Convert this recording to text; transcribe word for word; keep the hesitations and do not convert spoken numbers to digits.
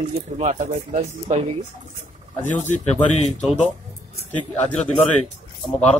Film attack ହେଇଥିଲା, କହିବେ କି? ଆଜି ହେଉଛି ଫେବୃଆରୀ ଚଉଦ। ଠିକ୍ ଆଜିର ଦିନରେ ଆମ ଭାରତ।